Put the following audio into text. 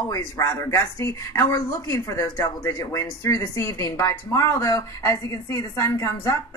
Always rather gusty, and we're looking for those double-digit winds through this evening. By tomorrow, though, as you can see, the sun comes up.